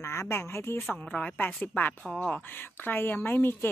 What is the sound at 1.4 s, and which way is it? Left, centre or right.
Speech, left.